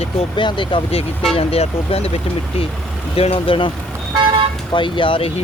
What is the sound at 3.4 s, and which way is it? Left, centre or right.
Speech, left.